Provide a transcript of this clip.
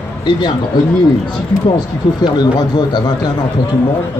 Eh bien, Grenier, si tu penses qu'il faut faire le droit de vote à 21 ans pour tout le monde,